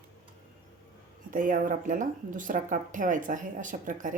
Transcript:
आता यावर आपल्याला दुसरा काप ठेवायचा आहे अशा प्रकारे.